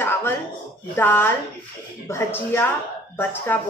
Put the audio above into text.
चावल, दाल, भजिया, बचका।